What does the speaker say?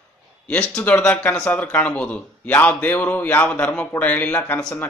ಎಷ್ಟು ದೊಡ್ಡದಾಗಿ ಕನಸಾದ್ರೂ ಕಾಣ್ಬೋದು. ಯಾವ ದೇವರು ಯಾವ ಧರ್ಮ ಕೂಡ ಹೇಳಿಲ್ಲ ಕನಸನ್ನ.